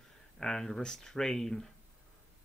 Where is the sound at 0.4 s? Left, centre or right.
Centre.